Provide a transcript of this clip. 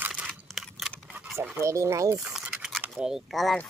It's very nice, very colorful.